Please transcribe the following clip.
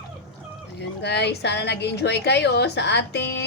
Ayan guys, sana nag-enjoy kayo sa ating